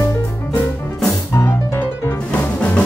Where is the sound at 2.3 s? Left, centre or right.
Centre.